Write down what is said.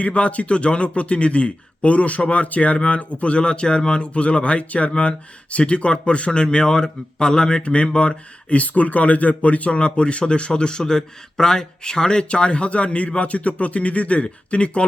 নির্বাচিত জনপ্রতিনিধি, পৌরসভার চেয়ারম্যান, উপজেলা চেয়ারম্যান, উপজেলা vice chairman, city কর্পোরেশনের mayor, parliament member, school কলেজের পরিচালনা পরিষদের সদস্যদের প্রায় 4,500 নির্বাচিত প্রতিনিধিদের তিনি।